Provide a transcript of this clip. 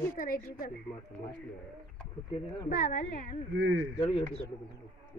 बाबा ल्यान।